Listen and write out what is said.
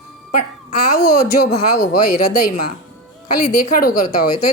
પણ આવો જો ભાવ હોય હૃદયમાં, ખાલી દેખાડો કરતા હોય તો.